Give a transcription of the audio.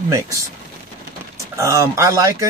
Mix. I like it.